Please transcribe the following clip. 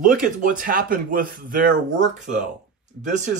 Look at what's happened with their work, though. This is